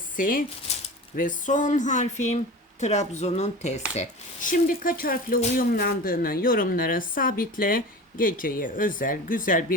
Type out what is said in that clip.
T'si ve son harfim Trabzon'un T'si. Şimdi kaç harfle uyumlandığını yorumlara sabitle. Geceye özel güzel bir